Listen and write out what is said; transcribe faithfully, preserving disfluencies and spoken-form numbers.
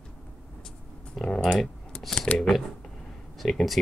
All right, save it. So you can see.